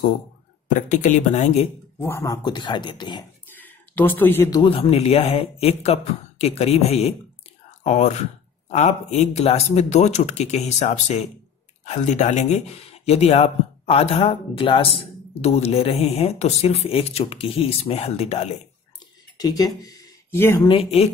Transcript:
को प्रैक्टिकली बनाएंगे वो हम आपको दिखाई देते हैं। दोस्तों ये दूध हमने लिया है, 1 कप के करीब है ये, और आप एक गिलास में 2 चुटकी के हिसाब से हल्दी डालेंगे। यदि आप आधा गिलास दूध ले रहे हैं तो सिर्फ 1 चुटकी ही इसमें हल्दी डालें, ठीक है। ये हमने 1